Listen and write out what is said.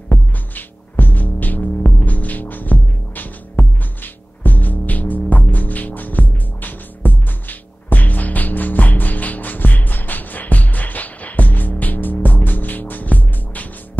(no speech)